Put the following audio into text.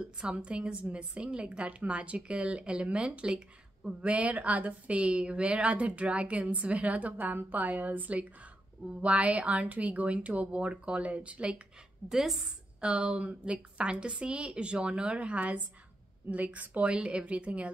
Something is missing, like that magical element. Like, where are the fae? Where are the dragons? Where are the vampires? Like, why aren't we going to a war college? Like, this like fantasy genre has like spoiled everything else.